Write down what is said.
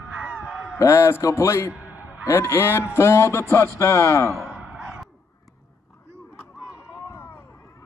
Pass complete and in for the touchdown.